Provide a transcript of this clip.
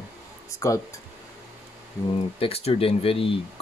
Sculpt. Yung texture din, very